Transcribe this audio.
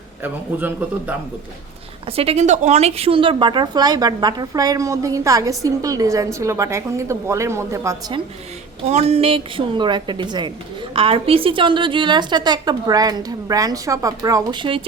এবং ওজন কত, দাম কত। সেটা কিন্তু অনেক সুন্দর বাটারফ্লাই, বাট বাটারফ্লাইয়ের মধ্যে কিন্তু আগে সিম্পল ডিজাইন ছিল, বাট এখন কিন্তু বলের মধ্যে পাচ্ছেন অনেক সুন্দর একটা ডিজাইন। আর পিসি চন্দ্র জুয়েলার্সটা তো একটা ব্র্যান্ড শপ, আপনারা অবশ্যই।